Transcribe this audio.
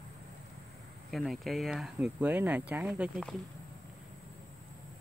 Cái này cây nguyệt quế nè, trái có trái chín.